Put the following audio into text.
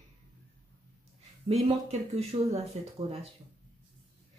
Mais il manque quelque chose à cette relation.